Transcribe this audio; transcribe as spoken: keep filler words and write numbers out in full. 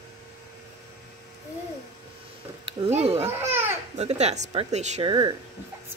Ooh, look at that sparkly shirt.